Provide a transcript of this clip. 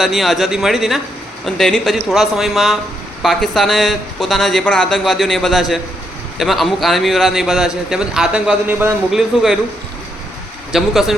ની આઝાદી મળી હતી ને, અને તેની પછી થોડા સમયમાં પાકિસ્તાને પોતાના જે પણ આતંકવાદીઓને એ બધા છે, તેમાં અમુક આર્મીવાળાને એ બધા છે, તેમજ આતંકવાદીઓને એ બધા મોકલી શું કર્યું? જમ્મુ કાશ્મીર.